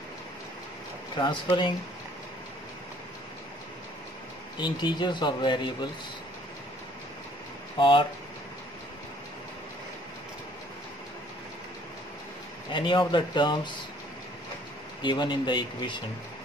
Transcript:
Transferring integers or variables or any of the terms given in the equation.